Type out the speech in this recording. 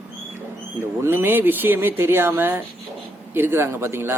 இந்த ஒன்றுமே விஷயமே தெரியாமல் இருக்கிறாங்க பார்த்தீங்களா?